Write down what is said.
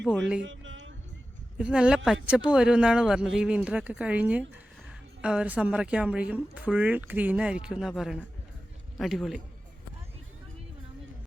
പൊള്ളി. ഇത് നല്ല പച്ചപ്പ് വരുമെന്നാണ് പറഞ്ഞത്. ഈ വിന്ററൊക്കെ കഴിഞ്ഞ് അവർ സമ്മറൊക്കെ ആകുമ്പോഴേക്കും ഫുൾ ഗ്രീനായിരിക്കും എന്നാണ് പറയണത്. അടിപൊളി.